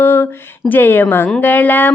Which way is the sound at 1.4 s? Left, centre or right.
Left.